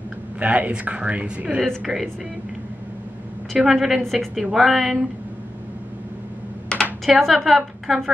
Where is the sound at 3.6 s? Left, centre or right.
Centre.